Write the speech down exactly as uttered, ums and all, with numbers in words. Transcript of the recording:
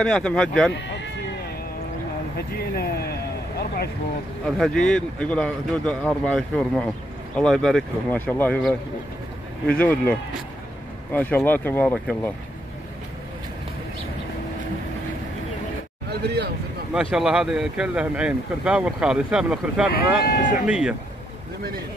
يا مهجن؟ الهجين أربع شهور. الهجين يقول حدود أربع شهور معه، الله يبارك له ما شاء الله ويزود له ما شاء الله تبارك الله. ما شاء الله هذه كلها نعيم خرفان والخال، يسام الخرفان على تسعمية. ثمانين.